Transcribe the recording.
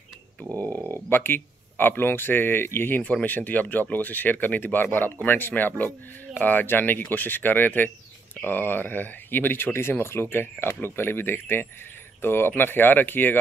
तो बाकी आप लोगों से यही इन्फॉर्मेशन थी आप जो आप लोगों से शेयर करनी थी। बार बार आप कमेंट्स में आप लोग जानने की कोशिश कर रहे थे और ये मेरी छोटी सी मखलूक है, आप लोग पहले भी देखते हैं। तो अपना ख्याल रखिएगा।